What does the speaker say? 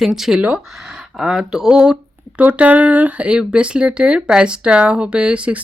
ছিল। তো ও টোটাল এই ব্রেসলেটের প্রাইসটা হবে 6।